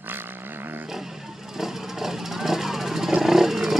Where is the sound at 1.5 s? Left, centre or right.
Centre.